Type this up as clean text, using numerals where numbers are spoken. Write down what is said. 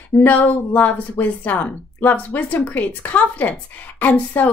No loves wisdom. Love's wisdom creates confidence. And so